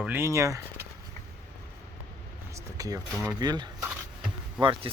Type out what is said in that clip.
Управління. Ось такий автомобіль. Вартість.